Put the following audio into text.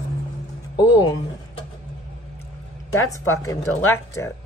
Ooh, that's fucking delected.